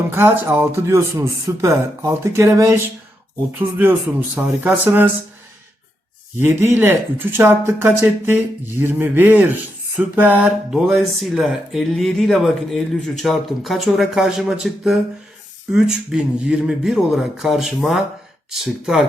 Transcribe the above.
Kaç? 6 diyorsunuz. Süper. 6 kere 5 30 diyorsunuz. Harikasınız. 7 ile 3'ü çarptık, kaç etti? 21. Süper. Dolayısıyla 57 ile bakın 53'ü çarptım. Kaç olarak karşıma çıktı? 3021 olarak karşıma çıktı.